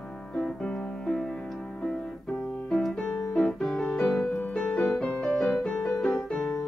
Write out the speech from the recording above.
(no speech)